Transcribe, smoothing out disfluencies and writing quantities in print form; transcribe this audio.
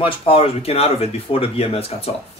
Much power as we can out of it before the BMS cuts off.